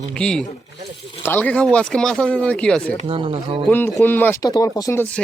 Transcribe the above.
কি কালকে খাবো, আজকে মাছ আছে তাতে কি আছে? না না না, খাবো। কোন কোন মাছটা তোমার পছন্দ আছে?